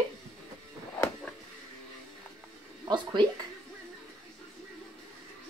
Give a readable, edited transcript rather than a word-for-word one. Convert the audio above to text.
That was quick.